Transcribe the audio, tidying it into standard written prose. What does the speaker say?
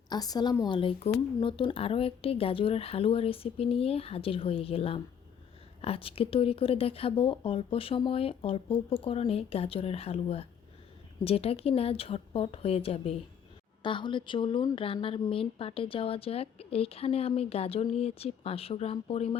আসসালামু আলাইকুম। নতুন আরও একটি গাজরের হালুয়া রেসিপি নিয়ে হাজির হয়ে গেলাম। আজকে তৈরি করে দেখাবো অল্প সময়ে অল্প উপকরণে গাজরের হালুয়া, যেটা কিনা ঝটপট হয়ে যাবে। তাহলে চলুন রান্নার মেন পার্টে যাওয়া যাক। এইখানে আমি গাজর নিয়েছি 500 গ্রাম পরিমাণ।